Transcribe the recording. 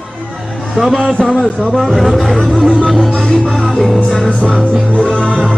సభా.